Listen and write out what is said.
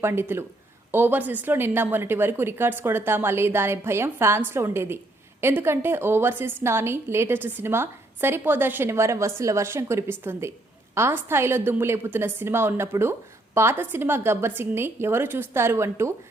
పండితులు. ఓవర్సీస్లో నిన్న మొన్నటి వరకు రికార్డ్స్ కొడతామా లేదా అనే భయం ఫ్యాన్స్లో ఉండేది. ఎందుకంటే overseas Nani latest cinema సరిపోదా శనివారం వసూళ్ల వర్షం కురిపిస్తుంది. ఆ స్థాయిలో దుమ్ము లేపుతున్న సినిమా ఉన్నప్పుడు పాత సినిమా గబ్బర్ సింగ్ని ఎవరు చూస్తారు అంటూ.